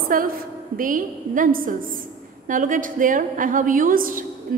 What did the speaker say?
Self, they, themselves. Now look at there, I have used in